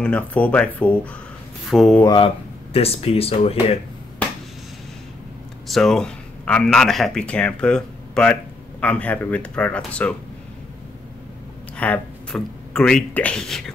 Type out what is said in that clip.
Enough 4x4 for this piece over here. So I'm not a happy camper, but I'm happy with the product. So have a great day.